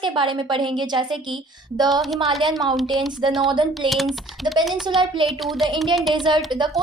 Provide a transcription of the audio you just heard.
के बारे में पढ़ेंगे, जैसे कि the Himalayan mountains, the northern plains, the peninsular plateau, the Indian desert, the